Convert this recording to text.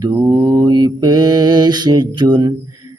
দুই পেশ জুন।